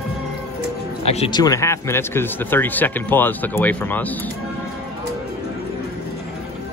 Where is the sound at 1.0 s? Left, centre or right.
Left.